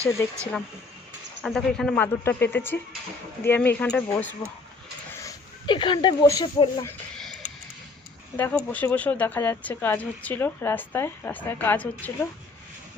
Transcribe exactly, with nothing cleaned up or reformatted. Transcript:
দেখছিলাম। আর দেখো এখানে মাদুরটা পেতেছি, দিয়ে আমি এখানটায় বসবো, এখানটায় বসে পড়লাম। দেখো বসে বসেও দেখা যাচ্ছে কাজ হচ্ছিল রাস্তায়, রাস্তায় কাজ হচ্ছিল।